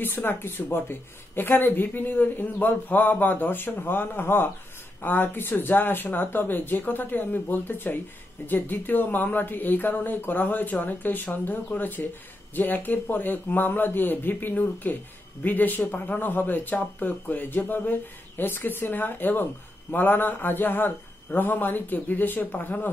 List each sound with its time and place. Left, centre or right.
0.0 s speech: left